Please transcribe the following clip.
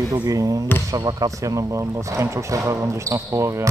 Dłuższe wakacje, no bo skończył się sezon gdzieś tam w połowie.